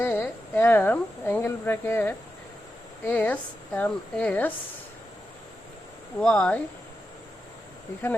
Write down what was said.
M angle bracket SMS Y এখানে।